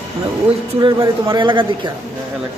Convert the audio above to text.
মানে ওই চোরের বাড়ি তোমার এলাকা দিকে? হ্যাঁ, এলাকা।